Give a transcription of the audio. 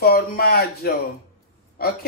Formaggio. Okay.